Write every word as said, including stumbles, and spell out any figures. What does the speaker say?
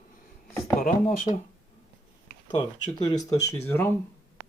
Стара наша. Так, чотириста шість грам.